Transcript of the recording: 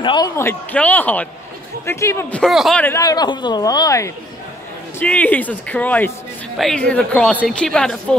Oh my God! The keeper brought it out over the line. Jesus Christ. Basically the crossing. Keeper had it full.